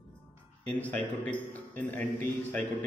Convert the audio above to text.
In antipsychotic.